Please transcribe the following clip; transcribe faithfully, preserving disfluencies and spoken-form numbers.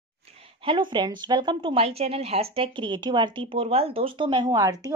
Hello friends, welcome to my channel hashtag creative Aarti Porwal. दोस्तों मैं हूं आरती।